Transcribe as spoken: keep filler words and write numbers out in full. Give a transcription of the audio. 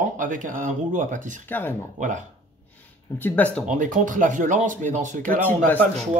Avec un rouleau à pâtisserie. Carrément. Voilà. Une petite baston. On est contre la violence, mais dans ce cas-là, on n'a pas le choix.